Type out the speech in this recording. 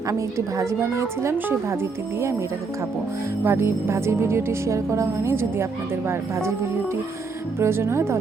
আমি একটি ভাজি বানিয়েছিলাম, সেই ভাজিটি দিয়ে আমি এটাকে খাবো। ভাজির ভিডিওটি শেয়ার করা হয়নি, যদি আপনাদের ভাজির ভিডিওটি প্রয়োজন হয় তাহলে।